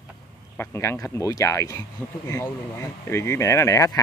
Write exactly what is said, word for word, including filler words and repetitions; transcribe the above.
Bắt rắn hết mũi trời. Chút mồ hôi luôn bạn ơi. Vì cái nẻ nó nẻ hết.